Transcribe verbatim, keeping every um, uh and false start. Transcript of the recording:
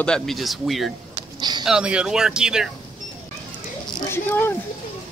That'd be just weird. I don't think it would work either. Where's she going?